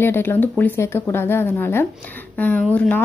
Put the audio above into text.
அடைக்கில் வந்து புளி சேர்க்கக்கூடாது. அதனால் ஒரு